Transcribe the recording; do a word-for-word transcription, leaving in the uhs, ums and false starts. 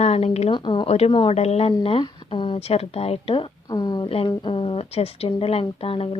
ആണെങ്കിലും ഒരു മോഡലിൽ തന്നെ ചെറുതായിട്ട് ലെങ് ചെസ്റ്റിന്റെ ലെങ്ത് ആണെങ്കിലും.